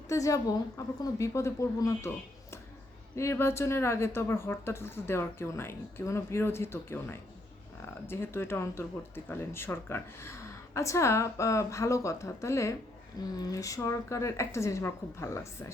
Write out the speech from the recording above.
যাব, আবার কোনো বিপদে পড়বো না তো? নির্বাচনের আগে তো আবার হরতাল টরতাল দেওয়ার কেউ নাই, কোনো বিরোধী তো কেউ নাই, যেহেতু এটা অন্তর্বর্তীকালীন সরকার। আচ্ছা, ভালো কথা। তাহলে সরকারের একটা জিনিস আমার খুব ভালো লাগছে।